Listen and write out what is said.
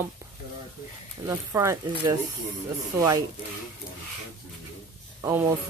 And the front is just a slight, almost.